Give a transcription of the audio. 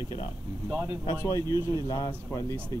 Take it out. That's why it usually lasts for at least a